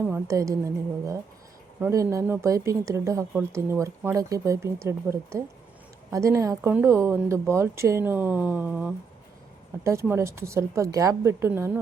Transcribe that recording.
ಮಾಡ್ತಾಯಿದ್ದೀನಿ ನಾನು ಇವಾಗ. ನೋಡಿ, ನಾನು ಪೈಪಿಂಗ್ ಥ್ರೆಡ್ ಹಾಕ್ಕೊಳ್ತೀನಿ. ವರ್ಕ್ ಮಾಡೋಕ್ಕೆ ಪೈಪಿಂಗ್ ಥ್ರೆಡ್ ಬರುತ್ತೆ, ಅದನ್ನೇ ಹಾಕ್ಕೊಂಡು ಒಂದು ball chain attach ಮಾಡೋಷ್ಟು ಸ್ವಲ್ಪ ಗ್ಯಾಪ್ ಬಿಟ್ಟು ನಾನು.